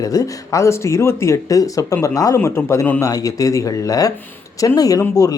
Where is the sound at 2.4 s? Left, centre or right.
Left.